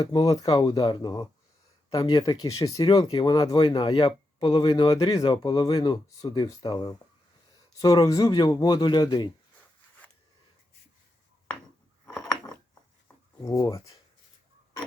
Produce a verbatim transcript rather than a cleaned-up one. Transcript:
Молотка ударного. Там є такі шестеренки, вона двойна. Я половину одрізав, половину сюди вставив. сорок зубів, модуль один. Вот.